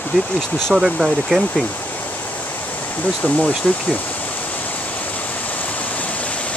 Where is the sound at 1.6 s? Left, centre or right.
Left.